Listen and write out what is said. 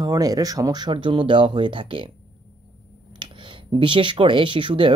ধরনের সমস্যার জন্য দেওয়া হয়ে থাকে। বিশেষ করে শিশুদের।